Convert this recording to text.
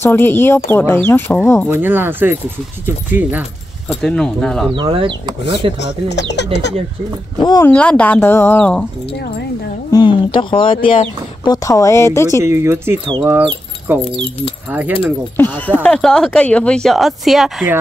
Số liệu yêu bộ đấy nó số. Tôi nhớ là sơi chỉ chỉ chỉ nè. Có tên nó là nó lấy của nó tên thở tên này đây chỉ chỉ. Ô, lá đàn đó. Ừ, cho khỏi tiền bộ thầu ấy tôi chỉ có gì thầu cầu gì phá hiện năng cầu phá ra. Nó cái gì phải cho xe.